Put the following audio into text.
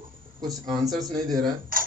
कुछ आंसर्स नहीं दे रहा है।